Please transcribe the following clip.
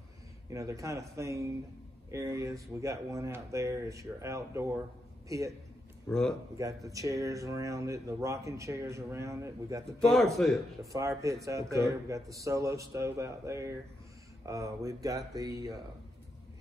You know, they're kind of themed areas. We got one out there. It's your outdoor pit. Right. We got the chairs around it, the rocking chairs around it. We got the fire pits. The fire pits out there. We got the solo stove out there. We've got the